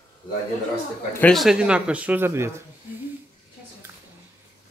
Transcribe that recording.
За один раз ты хотел. Конечно, одинаково, что за бред? Сейчас я.